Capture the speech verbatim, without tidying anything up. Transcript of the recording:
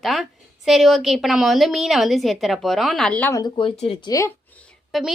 தான். சரி, ஓகே. இப்போ நம்ம வந்து மீனை வந்து சேர்த்துற போகிறோம். நல்லா வந்து கொதிச்சிருச்சு. இப்போ மீன்.